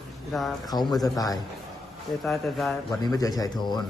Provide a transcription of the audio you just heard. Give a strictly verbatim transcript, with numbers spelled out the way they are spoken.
ครับ เขามือสไตล์ เตะซ้ายเตะซ้าย วันนี้ไม่เจอชัยโทน